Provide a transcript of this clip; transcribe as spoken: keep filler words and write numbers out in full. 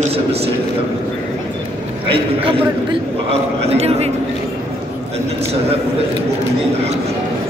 المناسبة السعيدة عيب علينا وعار علينا أن ننسى هؤلاء المؤمنين حقا.